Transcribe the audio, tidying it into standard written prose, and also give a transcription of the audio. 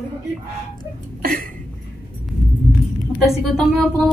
Tasi ko tama.